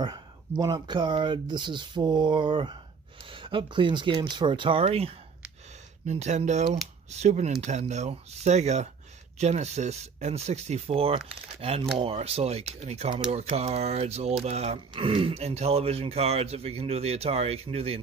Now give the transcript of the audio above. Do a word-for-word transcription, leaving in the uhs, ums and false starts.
One-up card. This is for UpCleans games for Atari, Nintendo, Super Nintendo, Sega, Genesis, N sixty-four, and more. So like any Commodore cards, old uh, Intellivision cards. If it can do the Atari, it can do the